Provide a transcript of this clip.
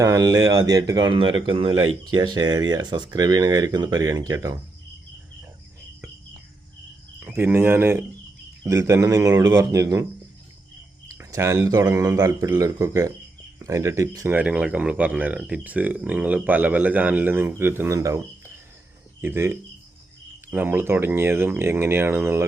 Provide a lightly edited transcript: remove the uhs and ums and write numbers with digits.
Channel ആദ്യമായിട്ട് കാണുന്നവരൊക്കെ ഒന്ന് like ചെയ്യുക, ഷെയർ ചെയ്യുക, സബ്സ്ക്രൈബ് ചെയ്യണ കാര്യമൊക്കെ ഒന്ന് പരിഗണിക്കുക കേട്ടോ. പിന്നെ ഞാൻ ഇതിൽ തന്നെ നിങ്ങളോട് പറഞ്ഞിരുന്നു, ചാനൽ തുടങ്ങണം താല്പര്യമുള്ളവർക്കൊക്കെ അതിന്റെ ടിപ്സും കാര്യങ്ങളൊക്കെ നമ്മൾ പറഞ്ഞുതരാം. ടിപ്സ് നിങ്ങൾ പല പല ചാനലിൽ നിങ്ങൾക്ക് കിട്ടുന്നുണ്ടാവും. ഇത് നമ്മൾ തുടങ്ങിയതും എങ്ങനെയാണെന്നുള്ള.